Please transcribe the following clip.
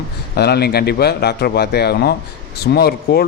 அதனால் நீங்கள் கண்டிப்பாக டாக்டரை பார்த்தே ஆகணும். சும்மா ஒரு கோல்டு.